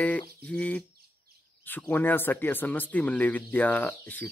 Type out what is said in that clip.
ही शिकवण्यासाठी असं नसते म्हणले विद्या.